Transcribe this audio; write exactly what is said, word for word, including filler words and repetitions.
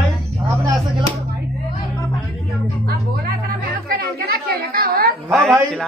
आपने ऐसे खिलाओ। हाँ भाई।